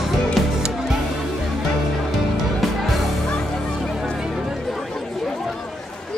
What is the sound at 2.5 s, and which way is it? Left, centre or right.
Music, centre.